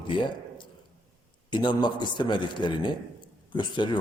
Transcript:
Diye inanmak istemediklerini gösteriyor.